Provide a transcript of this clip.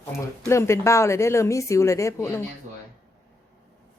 เริ่มเป็นเบ้าเลยได้เริ่มมีสิวเลยได้พูดลง เนี่ยสวย